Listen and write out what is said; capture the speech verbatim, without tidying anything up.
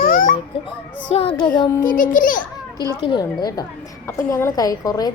വീഡിയോയിലേക്ക് സ്വാഗതം. കിളിക്കിളിയുണ്ട് കേട്ടോ. അപ്പം ഞങ്ങൾ കൈ കുറേ.